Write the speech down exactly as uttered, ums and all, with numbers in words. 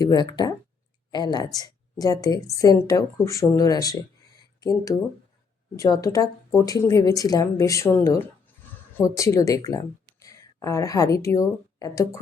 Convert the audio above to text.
দিব একটা এলাচ, যাতে সেন্টটাও খুব সুন্দর আসে। কিন্তু যতটা কঠিন ভেবেছিলাম, বেশ সুন্দর হচ্ছিল দেখলাম। আর হাঁড়িটিও এতক্ষণ।